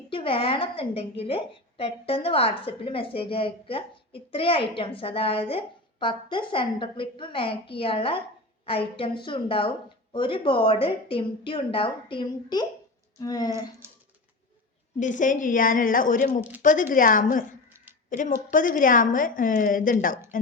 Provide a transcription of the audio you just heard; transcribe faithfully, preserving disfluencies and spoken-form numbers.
Kit വേണമെന്നുണ്ടെങ്കിൽ പെട്ടെന്ന് വാട്സപ്പിൽ മെസ്സേജ് അയക്കുക. ഇത്രയും ഐറ്റംസ്, അതായത് പത്ത് centre clip make ചെയ്യാനുള്ള ഐറ്റംസും ഉണ്ടാവും, ഒരു ബോർഡ് ടിംടി ഉണ്ടാവും. ടിംടി ഡിസൈൻ ചെയ്യാനുള്ള ഒരു മുപ്പത് ഗ്രാം ഒരു മുപ്പത് ഗ്രാം ഇതുണ്ടാവും.